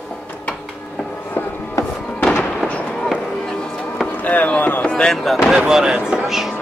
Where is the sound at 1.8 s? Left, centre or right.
Left.